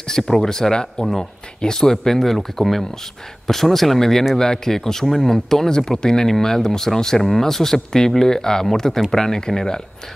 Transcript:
Si progresará o no, y esto depende de lo que comemos. Personas en la mediana edad que consumen montones de proteína animal demostraron ser más susceptible a muerte temprana en general.